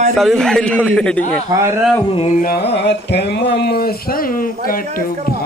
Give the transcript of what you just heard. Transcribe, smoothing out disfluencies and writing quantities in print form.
सभी भाई लोग रेडी हैं। हरहु नाथ मम संकट।